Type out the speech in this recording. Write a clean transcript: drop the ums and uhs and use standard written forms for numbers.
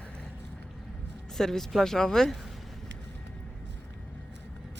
Serwis plażowy.